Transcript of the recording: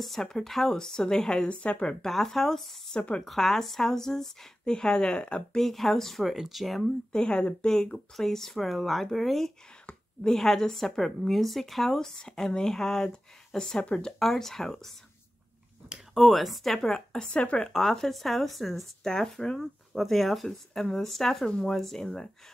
Separate house. So they had a separate bathhouse, separate class houses. They had a big house for a gym. They had a big place for a library. They had a separate music house, and they had a separate art house. Oh, a separate office house and a staff room. Well, the office and the staff room was in the